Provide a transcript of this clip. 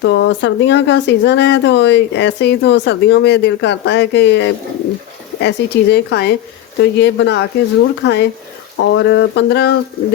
तो सर्दियों का सीज़न है, तो ऐसे ही तो सर्दियों में दिल करता है कि ऐसी चीज़ें खाएं, तो ये बना के ज़रूर खाएं। और 15।